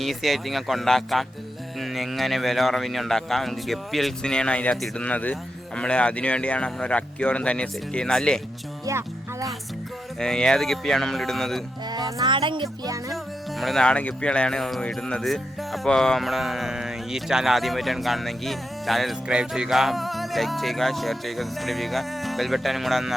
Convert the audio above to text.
Easy ആയിട്ട് നിങ്ങൾക്ക് ഉണ്ടാക്കാം. എങ്ങനെ വില കുറവിന് ഉണ്ടാക്കാം. നമുക്ക് ഗപ്പികൾസിനെയാണ് അതിന്റെ അകത്ത് ഇടുന്നത്. നമ്മൾ അതിനു വേണ്ടിയാണ് നമ്മളൊരു അക്വേറിയം തന്നെ സെറ്റ് ചെയ്യുന്നത്, അല്ലേ? യാ, അതാണ്. ഏത് ഗപ്പിയാണ് നമ്മൾ ഇടുന്നത്? നാടൻ ഗപ്പിയാണ്. നമ്മൾ നാടൻ ഗപ്പികളെയാണ് ഇടുന്നത്. അപ്പോൾ നമ്മൾ ഈ ചാനൽ ആദ്യമായിട്ടാണ് കാണുന്നതെങ്കിൽ ചാനൽ സബ്സ്ക്രൈബ് ചെയ്യുക, ലൈക്ക് ചെയ്യുക, ഷെയർ ചെയ്യുക, സബ്സ്ക്രൈബ് ചെയ്യുക, ബെൽ ബട്ടണും കൂടെ ഒന്ന്.